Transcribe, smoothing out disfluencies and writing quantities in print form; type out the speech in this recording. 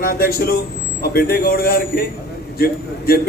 అధ్యక్షులు మా పెంటి గౌడ్ గారికి, జెడ్పీ.